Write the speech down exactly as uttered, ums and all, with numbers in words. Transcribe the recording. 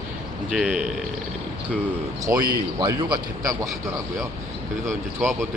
이제 그 거의 완료가 됐다고 하더라고요. 그래서 이제 조합원들.